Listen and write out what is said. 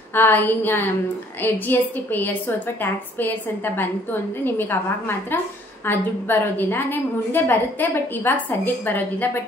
GST payers ಅಥವಾ tax payers ಅಂತ ಬಂತು ಅಂದರೆ ನಿಮಗೆ ಅವಾಗ ಮಾತ್ರ ದುಡ್ಡು ಬರೋದಿಲ್ಲ. ಅಂದರೆ ಮುಂದೆ ಬರುತ್ತೆ, ಬಟ್ ಇವಾಗ ಸದ್ಯಕ್ಕೆ ಬರೋದಿಲ್ಲ. ಬಟ್